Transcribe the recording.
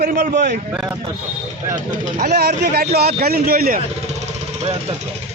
પરિમલભાઈ. અલે હાર્દિક, આટલો હાથ ખાલીને જોઈ લે.